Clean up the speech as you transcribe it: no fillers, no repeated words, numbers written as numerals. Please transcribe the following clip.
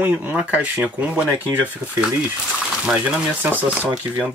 Uma caixinha com um bonequinho já fica feliz. Imagina a minha sensação aqui vendo.